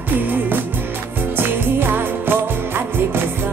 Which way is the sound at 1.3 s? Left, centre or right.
Right.